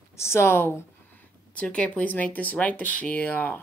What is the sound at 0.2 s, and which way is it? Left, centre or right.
Speech, left.